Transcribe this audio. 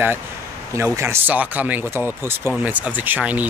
That, you know, we kind of saw coming with all the postponements of the Chinese.